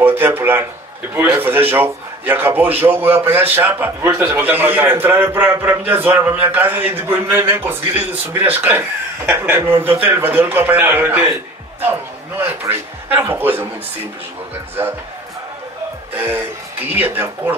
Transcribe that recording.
Até plano. Depois eu fazer jogo, e acabou o jogo, eu apanhei a chapa. Depois estás a voltar para casa. E entrar para a minha zona, para a minha casa, e depois nem consegui subir a escada. Porque não tem elevador que eu apanhei. Não, não tem. Não, não é por aí. Era uma coisa muito simples, organizada, que ia de acordo.